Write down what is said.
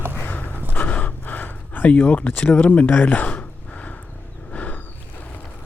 അയ്യോ, ക്ലച്ച് ലിവറും ബെൻഡായല്ലോ.